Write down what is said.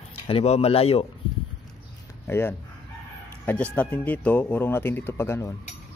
Halimbawa malayo. Ayan. Adjust natin dito, urong natin dito pag ganun.